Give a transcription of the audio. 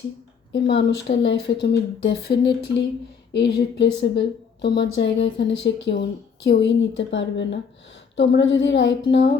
এই মানুষটার লাইফে তুমি ডেফিনেটলি ইররিপ্লেসেবল। তোমার জায়গা এখানে সে কেউই নিতে পারবে না। তোমরা যদি রাইট now.